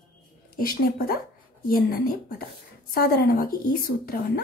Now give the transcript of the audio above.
ಎಷ್ಟನೇ ಪದ? ಎನ್ನನೇ ಪದ. ಸಾಧಾರಣವಾಗಿ ಈ ಸೂತ್ರವನ್ನು.